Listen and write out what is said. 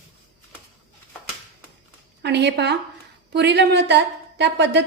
आणि हे पहा, पुरीला मिळतात त्या पद्धतीने.